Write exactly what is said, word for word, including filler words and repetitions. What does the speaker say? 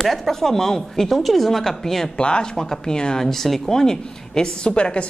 Direto para sua mão. Então, utilizando uma capinha plástica, uma capinha de silicone, esse superaquecimento